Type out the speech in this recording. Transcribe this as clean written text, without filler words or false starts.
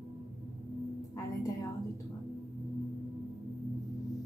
À l'intérieur de toi.